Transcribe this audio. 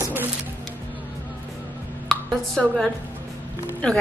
That's so good. Okay.